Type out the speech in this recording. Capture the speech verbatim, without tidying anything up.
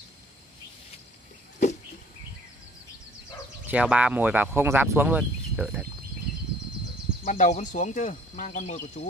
Treo ba mồi vào không dám xuống luôn, sợ thật. Ban đầu vẫn xuống chứ, mang con mồi của chú.